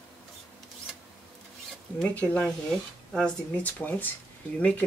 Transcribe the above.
You make a line here, that's the midpoint. You make a